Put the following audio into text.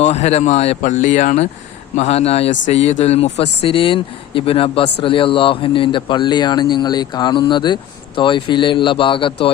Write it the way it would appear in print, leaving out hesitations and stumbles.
മനോഹരമായ പള്ളിയാണ്. മഹാനായ സയ്യിദുൽ മുഫസ്സിരീൻ ഇബ്നു അബ്ബാസ് റളിയല്ലാഹുവിന്റെ പള്ളിയാണ് നിങ്ങൾ ഈ കാണുന്നത്. തോയ്ഫിലുള്ള ഭാഗത്തോ.